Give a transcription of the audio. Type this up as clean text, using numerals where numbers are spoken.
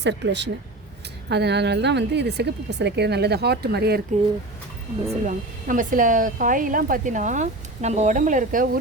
Circulation. அதனால தான் வந்து இது சிகப்பு பசலைக்கீரை நல்லது, ஹார்ட் மாதிரியே இருக்குது அப்படின்னு சொல்லுவாங்க. நம்ம சில காயெல்லாம் பார்த்தீங்கன்னா நம்ம உடம்புல இருக்க.